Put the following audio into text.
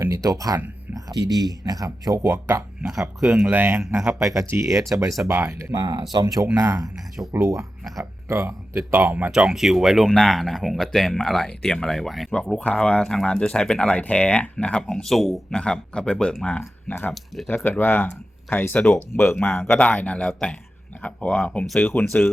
เป็นนิโตพันนะครับ TD นะครับโช้คหัวกลับนะครับ เครื่องแรงนะครับ ไปกับ GS สบายๆเลยมาซ่อมโช้คหน้านะโช้ครั่วนะครับ ก็ติดต่อมาจองคิวไว้ล่วงหน้านะ ผมก็เตรียมอะไรไว้ บอกลูกค้าว่าทางร้านจะใช้เป็นอะไหล่แท้นะครับของซูนะครับ ก็ไปเบิกมานะครับหรือถ้าเกิดว่าใครสะดวกเบิกมาก็ได้นะแล้วแต่นะครับ เพราะว่าผมซื้อคุณซื้อ